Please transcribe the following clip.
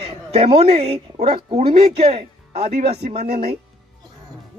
তেমনি ওরা কুর্মীকে আদিবাসী মানে নাই।